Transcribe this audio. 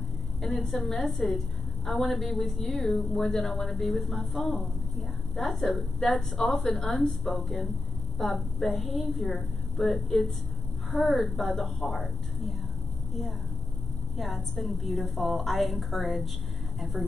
And it's a message. I want to be with you more than I want to be with my phone. Yeah. That's often unspoken by behavior, but it's heard by the heart. Yeah. Yeah. Yeah, it's been beautiful. I encourage everyone.